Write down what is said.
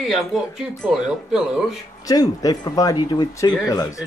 I've got two pillows. Two? They've provided you with two pillows.